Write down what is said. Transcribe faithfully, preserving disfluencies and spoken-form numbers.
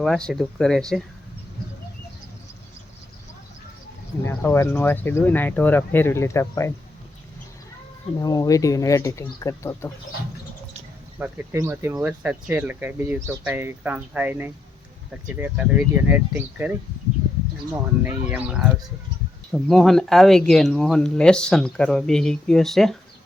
વાસીદું કરે છે અને સવારનું વાસીદું હોય ને, આ ઢોરા ફેરવી લીધા પાઈ અને હું વિડીયોનું એડિટિંગ કરતો હતો. બાકી ધીમો ધીમો વરસાદ છે એટલે કાંઈ બીજું તો કાંઈ કામ થાય નહીં. પછી એકાદ વિડીયોનું એડિટિંગ કરી અને મોહન ને એ હમણાં આવશે. તો મોહન આવી ગયો અને મોહન લેસન કરવા બેસી ગયો છે.